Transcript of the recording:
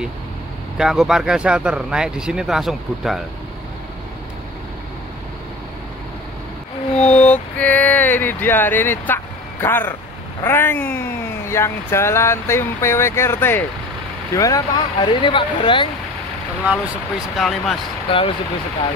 Gak nganggo parkir shelter, naik di sini langsung budal. Oke, ini dia hari ini Cak Gareng yang jalan tim PWKRT. Gimana Pak? Hari ini Pak Gareng? Terlalu sepi sekali, Mas. Terlalu sepi sekali.